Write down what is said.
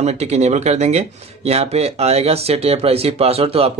टिक enable कर देंगे। यहाँ पे आएगा सेट ए प्राइवेसी पासवर्ड, तो आपको।